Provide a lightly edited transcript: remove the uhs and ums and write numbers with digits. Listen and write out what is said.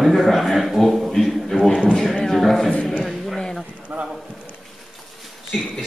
Mediterranea o di The Walk of Change. Grazie mille. Sì.